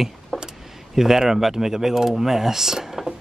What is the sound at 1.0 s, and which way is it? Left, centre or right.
Speech, centre.